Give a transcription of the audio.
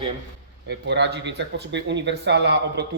Poradzi, więc jak potrzebuję uniwersala, obrotówki,